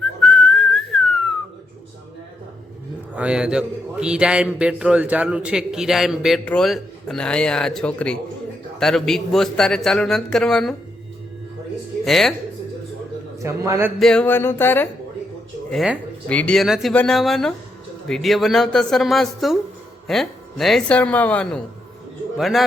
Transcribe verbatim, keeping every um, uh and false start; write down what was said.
અહીંયા જો કિરાઈમ પેટ્રોલ ચાલુ છે, કિરાઈમ પેટ્રોલ. અને અહીંયા આ છોકરી. તારું બિગ બોસ તારે ચાલુ નથી કરવાનું? હે, જમવા નથી બેહવાનું તારે? હે, વિડીયો નથી બનાવવાનો? વિડીયો બનાવતા શરમાસ તું? હે, નહીં શરમાવાનું, બના.